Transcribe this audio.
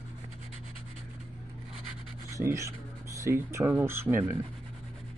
Sea turtle swimming.